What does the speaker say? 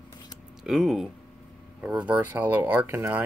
Ooh, a reverse holo Arcanine.